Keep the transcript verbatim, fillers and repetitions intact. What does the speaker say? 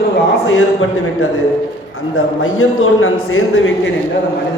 ஒரு ஆசை ஏற்பட்டு விட்டது. அந்த மையத்தோடு நான் சேர்ந்து விட்டேன் என்று அந்த மனிதன்.